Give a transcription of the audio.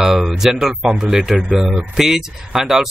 general form related page, and also.